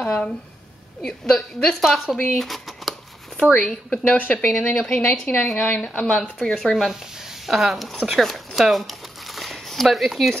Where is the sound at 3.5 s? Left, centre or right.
Centre.